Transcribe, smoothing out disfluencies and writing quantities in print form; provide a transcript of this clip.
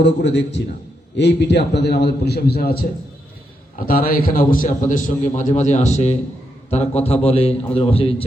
বড় করে দেখছি না। এই বিটে আপনাদের আমাদের পুলিশ অফিসার আছে, তারা এখানে অবশ্যই আপনাদের সঙ্গে মাঝে মাঝে আসে, তারা কথা বলে, আমাদের অফিসের।